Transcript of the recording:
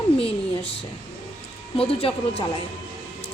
মেয়ে নিয়ে আসছে, মধুচক্র চালায়।